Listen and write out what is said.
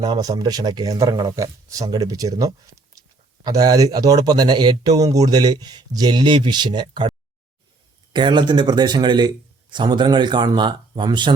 സംരക്ഷണ കേന്ദ്രങ്ങളൊക്കെ സംഘടിപ്പിച്ചിരുന്നു. അതായത് അതോടൊപ്പം തന്നെ ഏറ്റവും കൂടുതൽ ജെല്ലി ഫിഷിനെ കേരളത്തിന്റെ പ്രദേശങ്ങളിൽ സമുദ്രങ്ങളിൽ കാണുന്ന.